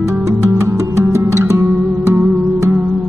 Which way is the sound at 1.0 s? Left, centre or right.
Right.